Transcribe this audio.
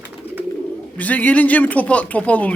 Bize gelince mi topal oluyor?